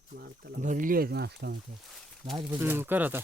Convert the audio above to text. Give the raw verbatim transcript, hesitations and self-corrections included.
भरली आहेत मास्टर बाहेर पडली. हम्म, कर आता.